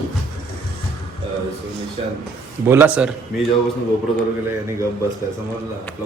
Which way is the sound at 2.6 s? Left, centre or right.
Centre.